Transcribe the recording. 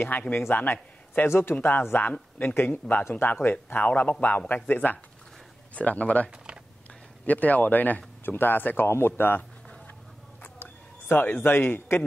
Hai cái miếng dán này sẽ giúp chúng ta dán lên kính và chúng ta có thể tháo ra bóc vào một cách dễ dàng. Sẽ đặt nó vào đây. Tiếp theo ở đây này, chúng ta sẽ có một sợi dây kết.